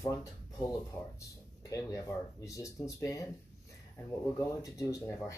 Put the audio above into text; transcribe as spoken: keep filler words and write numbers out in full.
Front pull-aparts. Okay, we have our resistance band, and what we're going to do is going to have our